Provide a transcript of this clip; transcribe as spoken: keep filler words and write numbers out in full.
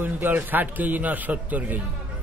Quintal ষাট KG না সত্তর কেজি।